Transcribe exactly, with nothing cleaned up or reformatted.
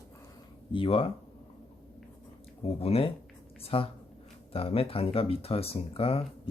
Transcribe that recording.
이와 오분의 사, 그 다음에 단위가 미터였으니까.